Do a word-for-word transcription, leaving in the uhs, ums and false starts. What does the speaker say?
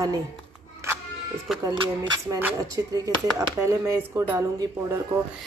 हनी। इसको कर लिया मिक्स मैंने अच्छे तरीके से। अब पहले मैं इसको डालूंगी पाउडर को।